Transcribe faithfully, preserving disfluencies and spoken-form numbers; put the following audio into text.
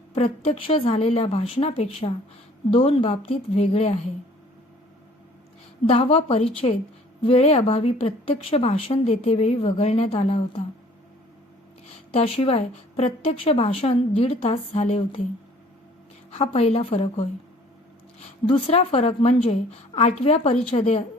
प्रत्यक्ष झालेल्या भाषणापेक्षा दोन बाबतीत वेगळे आहे. दहावा परिच्छेद वेळेअभावी प्रत्यक्ष भाषण देतेवेळी वगळण्यात आला होता. त्याशिवाय प्रत्यक्ष भाषण दीड तास झाले होते. हा पहिला फरक होय. दुसरा फरक म्हणजे आठव्या परिच्छेदा.